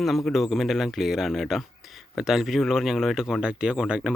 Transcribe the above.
നമുക്ക് ഡോക്യുമെന്റ് എല്ലാം ക്ലിയർ ആണ് കേട്ടോ. അപ്പോൾ താല്പര്യമുള്ളവർ ഞങ്ങളുമായിട്ട് കോൺടാക്ട് ചെയ്യുക. കോൺടാക്ട്.